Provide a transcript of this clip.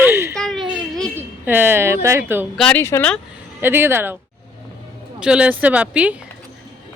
হ্যাঁ তাই তো, গাড়ি শোনা, এদিকে দাঁড়াও। চলে এসছে বাপি।